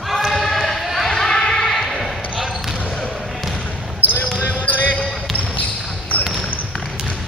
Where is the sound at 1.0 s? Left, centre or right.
Centre.